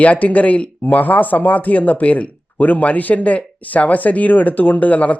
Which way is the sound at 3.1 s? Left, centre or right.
Left.